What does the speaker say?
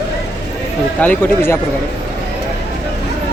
ನೋಡಿ, ತಾಳಿಕೋಟೆ ಬಿಜಾಪುರ ಗಾಡಿ.